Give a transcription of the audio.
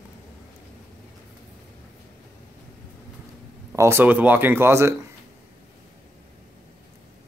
Also with a walk-in closet.